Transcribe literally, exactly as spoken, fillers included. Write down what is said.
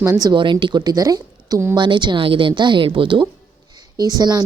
Months warranty ಕೊಟ್ಟಿದ್ದಾರೆ. ತುಂಬಾ ಚೆನ್ನಾಗಿದೆ ಅಂತ ಹೇಳ್ಬೋದು. ಈ ಸಲ.